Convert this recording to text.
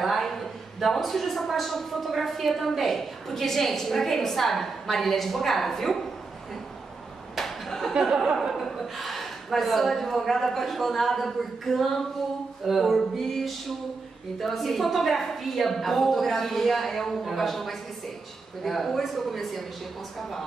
Lá, da onde surgiu essa paixão por fotografia também? Porque, gente, pra quem não sabe, Marília é advogada, viu? Mas sou advogada apaixonada por campo, por bicho. Então, assim, E fotografia, a fotografia é uma paixão mais recente. Foi depois que eu comecei a mexer com os cavalos.